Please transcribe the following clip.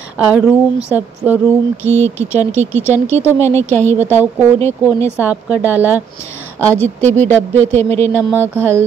Room, सब room की, kitchen की तो मैंने क्या ही बताऊँ, कोने कोने साफ कर डाला। जितने भी डब्बे थे मेरे नमक, हल्दी।